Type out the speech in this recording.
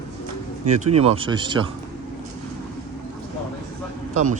Nie, tu nie ma przejścia. Tam musi.